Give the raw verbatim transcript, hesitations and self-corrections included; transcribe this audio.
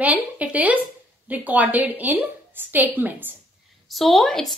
When it is recorded in statements. So it's